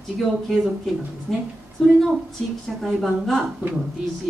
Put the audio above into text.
事業継続計画ですね。それの地域社会版がこの DC。